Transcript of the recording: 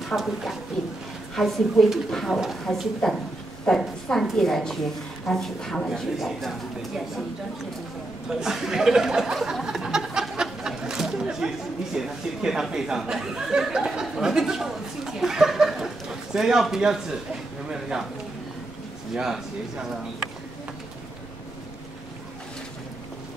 他会改变，还是会 power，还是等等上帝来去他来去改变。你写他先贴他背上。谁要笔要纸？有没有人要？你要写一下啦。